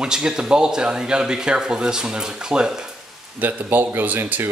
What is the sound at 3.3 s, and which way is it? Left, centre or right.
Speech, right.